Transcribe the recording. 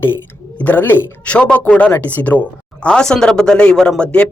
ಇದರಲ್ಲಿ ಶೋಭಾ ಕೂಡ ನಟಿಸಿದ್ರು. ಆ ಸಂದರ್ಭದಲ್ಲೇ ಇವರ ಮಧ್ಯೆ.